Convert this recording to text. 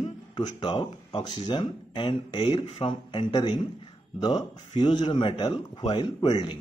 To stop oxygen and air from entering the fused metal while welding.